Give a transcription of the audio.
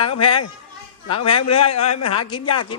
ลังกำแพง หลังกำแพงไปเลยเอ้ยมันหากินยากกิน